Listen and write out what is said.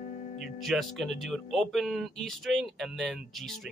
You're just going to do an open E string and then G string.